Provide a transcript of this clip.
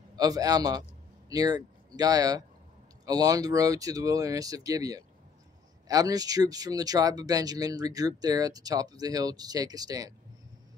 Of Ammah, near Giah, along the road to the wilderness of Gibeon. Abner's troops from the tribe of Benjamin regrouped there at the top of the hill to take a stand.